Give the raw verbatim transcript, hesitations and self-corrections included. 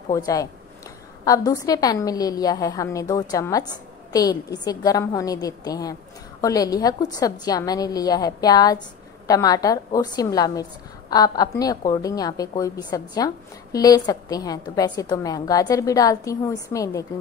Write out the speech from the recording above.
हो जाए। अब दूसरे पैन में ले लिया है हमने दो चम्मच तेल, इसे गर्म होने देते हैं। और ले लिया है कुछ सब्जियां, मैंने लिया है प्याज, टमाटर और शिमला मिर्च। आप अपने अकॉर्डिंग यहाँ पे कोई भी सब्जियां ले सकते हैं। तो वैसे तो मैं गाजर भी डालती हूँ इसमें, लेकिन।